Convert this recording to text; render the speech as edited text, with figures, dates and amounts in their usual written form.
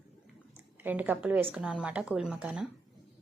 2 కప్పులు వేసుకున్నాను అనమాట కూల్ మకానా.